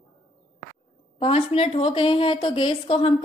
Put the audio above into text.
5 minute हो गए हैं तो गैस को हम